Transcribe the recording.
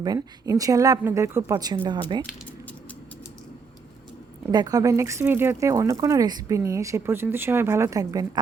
ইনশাল্লাহ আপনাদের খুব পছন্দ হবে। দেখা হবে নেক্সট ভিডিওতে অন্য কোনো রেসিপি নিয়ে। সে পর্যন্ত সবাই ভালো থাকবেন।